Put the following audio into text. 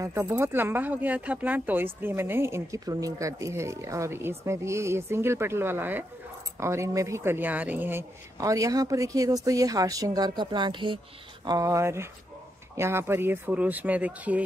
तो बहुत लंबा हो गया था प्लांट, तो इसलिए मैंने इनकी प्रूनिंग कर दी है। और इसमें भी ये सिंगल पेटल वाला है और इनमें भी कलियां आ रही हैं। और यहाँ पर देखिए दोस्तों, ये हार श्रृंगार का प्लांट है। और यहाँ पर ये फुरुष में देखिए।